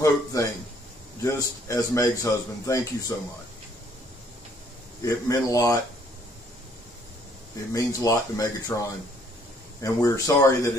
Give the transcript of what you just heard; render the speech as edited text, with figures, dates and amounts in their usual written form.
Hope thing, just as Meg's husband, thank you so much. It meant a lot. It means a lot to Megatron. And we're sorry that